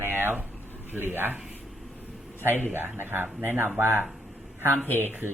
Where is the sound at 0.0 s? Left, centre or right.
Right.